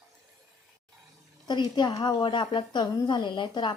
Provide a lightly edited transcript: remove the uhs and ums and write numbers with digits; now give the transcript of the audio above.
तर इथे हा वडा आपला तळून झालेला आहे. तर.